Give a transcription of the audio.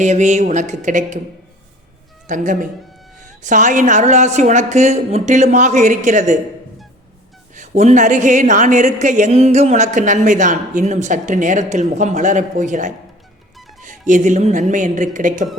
நிறையவே உனக்கு கிடைக்கும். தங்கமே, சாயின் அருளாசி உனக்கு முற்றிலுமாக இருக்கிறது. உன் அருகே நான் இருக்க எங்கும் உனக்கு நன்மைதான். இன்னும் சற்று நேரத்தில் முகம் மலரப் போகிறாய். எதிலும் நன்மை என்று கிடைக்கப்.